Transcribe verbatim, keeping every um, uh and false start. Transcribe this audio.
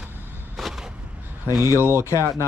And you get a little cat nine.